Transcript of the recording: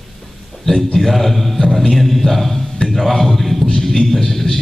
La entidad, herramienta de trabajo que les posibilita ese crecimiento.